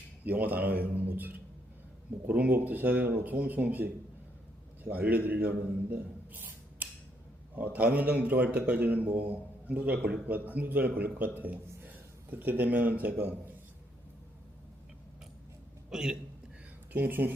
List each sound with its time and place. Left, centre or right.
0.3 s speech: right
5.9 s a sound: right
7.5 s speech: right
15.9 s a man's voice: centre
16.9 s speech: right